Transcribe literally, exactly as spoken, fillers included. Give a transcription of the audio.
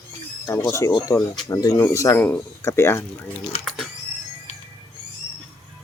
Kasama ko si Utol. Nandun yung isang katian. Ayan.